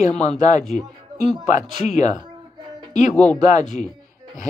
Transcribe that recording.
Irmandade, empatia, igualdade.